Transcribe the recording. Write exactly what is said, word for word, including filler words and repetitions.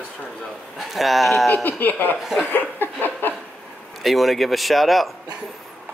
This turns up. Ah. You want to give a shout out?